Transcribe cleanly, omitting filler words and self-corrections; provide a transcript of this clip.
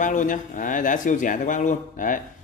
Bác luôn nhá. Đấy, giá siêu rẻ cho các bác luôn. Đấy.